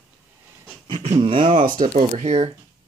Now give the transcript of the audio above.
Now I'll step over here.